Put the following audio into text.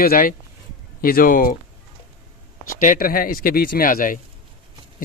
हो जाए, ये जो स्टेटर है इसके बीच में आ जाए।